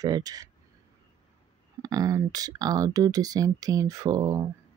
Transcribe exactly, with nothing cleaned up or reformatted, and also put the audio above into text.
And I'll do the same thing for.